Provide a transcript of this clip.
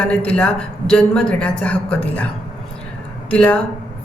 तिला जन्म देण्याचा हक्क दिला. तिला.